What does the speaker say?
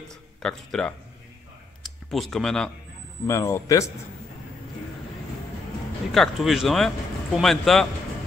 Както трябва. Пускаме на manual тест. И както виждаме, в момента